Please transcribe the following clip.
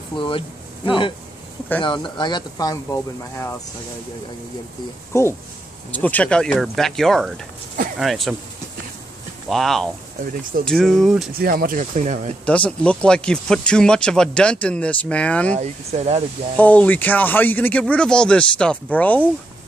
Fluid. No. Okay. No, I got the Primabulb in my house. I gotta get it to you. Cool. Let's go check out your backyard. All right, so wow. Everything's still the Dude. same. You see how much I got clean out, right? It doesn't look like you've put too much of a dent in this, man. You can say that again. Holy cow, how are you going to get rid of all this stuff, bro?